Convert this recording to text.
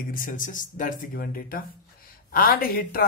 Celsius. That's the given data. And heat